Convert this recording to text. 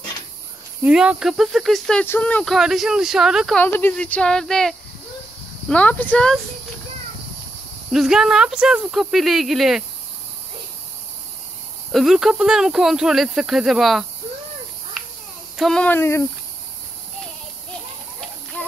Rüya kapı sıkıştı, açılmıyor. Kardeşin dışarıda kaldı, biz içeride. Ne yapacağız? Rüzgar, ne yapacağız bu kapıyla ilgili? Öbür kapıları mı kontrol etsek acaba? Tamam anneciğim.